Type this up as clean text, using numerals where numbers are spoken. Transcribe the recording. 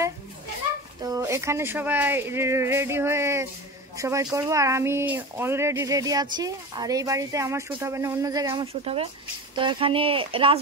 তো এখানে সবাই রেডি হয়ে সবাই করবো, আর আমি অলরেডি রেডি আছি। আর এই বাড়িতে আমার শ্যুট হবে না, অন্য জায়গায় আমার শ্যুট হবে। তো এখানে রাজ।